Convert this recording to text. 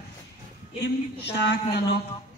Im starken Galopp.